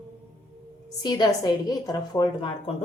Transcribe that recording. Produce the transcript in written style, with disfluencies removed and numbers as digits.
ಸೀದಾ ಸೈಡ್ಗೆ ಈ ಥರ ಫೋಲ್ಡ್ ಮಾಡಿಕೊಂಡು.